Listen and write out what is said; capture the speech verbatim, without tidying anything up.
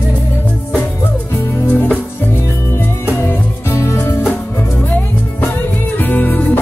And trembling, waiting for you.